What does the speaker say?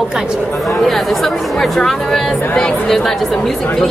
Country. Yeah, there's so many more genres and things, and there's not just a music video.